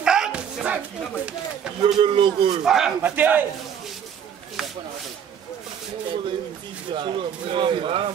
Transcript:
Yoke loko oyo. Mate.